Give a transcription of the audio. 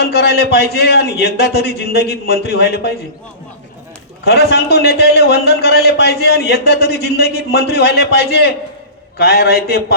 करायला पाहिजे आणि एकदा तरी जिंदगीत मंत्री व्हायला पाहिजे. खरं सांगतो, नेत्याला वंदन करायला पाहिजे आणि एकदा तरी जिंदगीत मंत्री व्हायला पाहिजे. काय राहते?